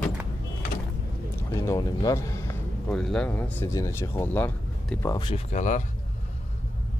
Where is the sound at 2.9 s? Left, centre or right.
Centre; by 5.8 s left.